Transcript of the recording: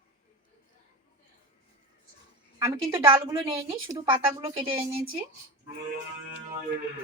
আমি কিন্তু ডালগুলো নিইনি, শুধু পাতাগুলো কেটে এনেছি।